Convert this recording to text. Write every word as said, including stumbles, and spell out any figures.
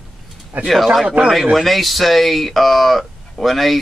That's Yeah, like when they when they say uh, when they.